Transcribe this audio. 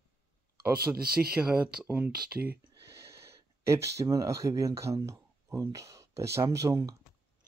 Außer die Sicherheit und die Apps, die man archivieren kann. Und bei Samsung.